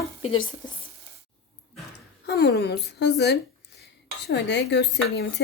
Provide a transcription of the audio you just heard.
Bilirsiniz. Hamurumuz hazır. Şöyle göstereyim.